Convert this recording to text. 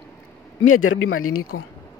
Mi hajarudi mahali niko.